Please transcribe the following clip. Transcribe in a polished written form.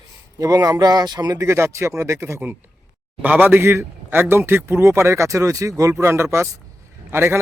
এবং আমরা সামনের দিকে যাচ্ছি, আপনারা দেখতে থাকুন। ভাবাদিঘির একদম ঠিক পূর্ব পাড়ের কাছে রয়েছি, গোলপুর আন্ডারপাস। আর এখানে।